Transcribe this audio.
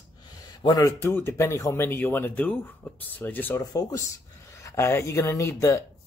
One or two, depending how many you want to do. Oops, I just out of focus. You're gonna need the